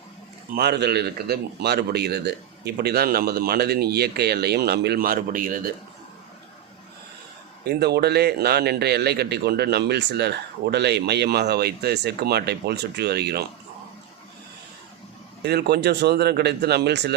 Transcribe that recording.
மாறுதல் இருக்குது, மாறுபடுகிறது. இப்படி தான் நமது மனதின் இயக்க எல்லையும் நம்மில் மாறுபடுகிறது. இந்த உடலே நான் என்ற எல்லை கட்டிக்கொண்டு நம்மில் சிலர் உடலை மையமாக வைத்து செக்குமாட்டை போல் சுற்றி வருகிறோம். இதில் கொஞ்சம் சுதந்திரம் கிடைத்து நம்மில் சிலர்.